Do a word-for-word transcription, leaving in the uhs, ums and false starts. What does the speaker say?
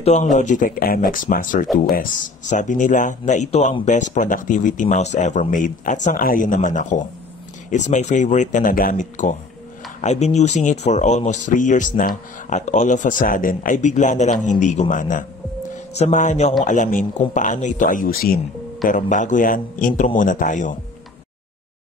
Ito ang Logitech M X Master two S. Sabi nila na ito ang best productivity mouse ever made at sang-ayon naman ako. It's my favorite na nagamit ko. I've been using it for almost three years na at all of a sudden ay bigla na lang hindi gumana. Samahan niyo akong alamin kung paano ito ayusin. Pero bago yan, intro muna tayo.